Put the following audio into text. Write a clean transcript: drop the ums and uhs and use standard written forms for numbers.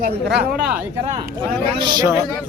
1,00,000.